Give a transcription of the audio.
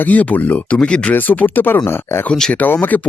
রাঙিয়ে বলল, তুমি কি ড্রেসও পরতে পারো না? এখন সেটাও আমাকে।